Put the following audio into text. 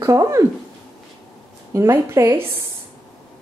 Come in my place.